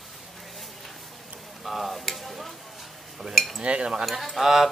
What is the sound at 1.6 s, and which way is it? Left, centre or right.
Stir, centre.